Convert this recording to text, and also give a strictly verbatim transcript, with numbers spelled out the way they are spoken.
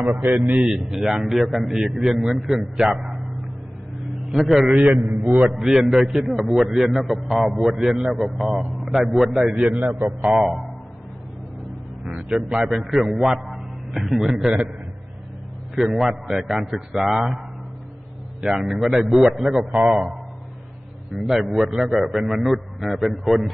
ประเพณีอย่างเดียวกันอีกเรียนเหมือนเครื่องจักร แล้วก็เรียนบวชเรียนโดยคิดว่าบวชเรียนแล้วก็พอบวชเรียนแล้วก็พอได้บวชได้เรียนแล้วก็พอ จนกลายเป็นเครื่องวัด เหมือนกับ เครื่องวัดแต่การศึกษา อย่างหนึ่งก็ได้บวชแล้วก็พอได้บวชแล้วก็เป็นมนุษย์เป็นคน